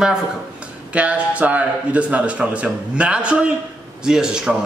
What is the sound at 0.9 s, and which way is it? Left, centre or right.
A man's voice, centre.